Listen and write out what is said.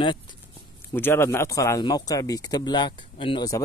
مجرد ما ادخل على الموقع بيكتب لك انه إذا.